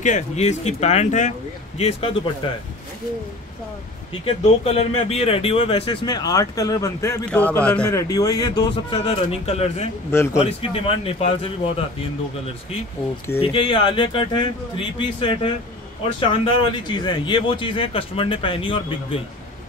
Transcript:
ठीक है, ये इसकी पैंट है, ये इसका दुपट्टा है। ठीक है, दो कलर में अभी ये रेडी हुए। वैसे इसमें 8 कलर बनते हैं, अभी दो कलर में रेडी हुए। ये दो सबसे ज्यादा रनिंग कलर्स हैं। बिल्कुल। और इसकी डिमांड नेपाल से भी बहुत आती है इन दो कलर्स की। ओके। ठीक है, ये आलिया कट है, 3 पीस सेट है और शानदार वाली चीजें हैं। ये वो चीजें कस्टमर ने पहनी और बिक गई।